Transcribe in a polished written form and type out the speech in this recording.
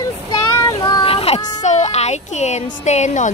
Stand on. So I can stand on.